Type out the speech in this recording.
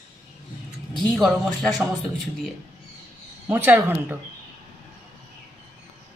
ঘি, গরম মশলা সমস্ত কিছু দিয়ে মোচার ঘন্ট।